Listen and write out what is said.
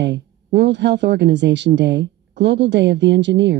World Health Organization Day, Global Day of the Engineer.